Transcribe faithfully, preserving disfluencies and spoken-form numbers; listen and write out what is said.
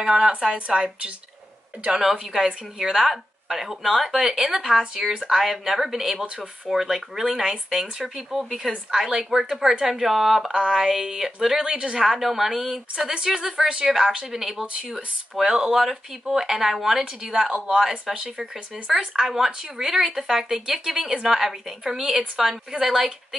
On outside, so I just don't know if you guys can hear that, but I hope not. But in the past years, I have never been able to afford like really nice things for people because I like worked a part-time job. I literally just had no money. So this year's the first year I've actually been able to spoil a lot of people, and I wanted to do that a lot, especially for Christmas. First, I want to reiterate the fact that gift giving is not everything. For me, it's fun because I like the